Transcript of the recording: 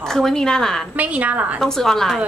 คือไม่มีหน้าร้าน ไม่มีหน้าร้าน ต้องซื้อออนไลน์